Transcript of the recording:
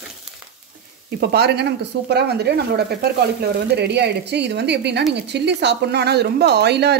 இப்போ பாருங்கள், நமக்கு சூப்பராக வந்துட்டு நம்மளோட பெப்பர் காலிஃப்ளவர் வந்து ரெடி ஆயிடுச்சு. இது வந்து எப்படின்னா நீங்கள் சில்லி சாப்பிட்ணும், ஆனால் அது ரொம்ப ஆயிலாக